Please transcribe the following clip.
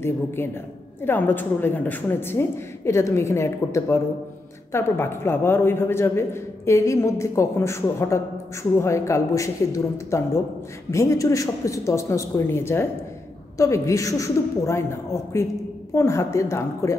দেব কেনা। এটা আমরা ছোটোবেলায় গানটা শুনেছি, এটা তুমি এখানে অ্যাড করতে পারো। তারপর বাকিগুলো আবার ওইভাবে যাবে। এরই মধ্যে কখনো হঠাৎ শুরু হয় কালবৈশাখীর দুরন্ত তাণ্ডব, ভেঙে চুরে সব কিছু তছনছ করে নিয়ে যায়। তবে গ্রীষ্ম শুধু পোড়ায় না, অকৃপণ হাতে দান করে।